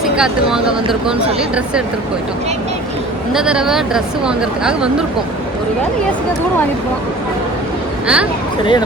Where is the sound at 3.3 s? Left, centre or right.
Centre.